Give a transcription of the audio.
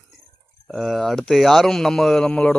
அடுத்து யாரும் நம்மளோட.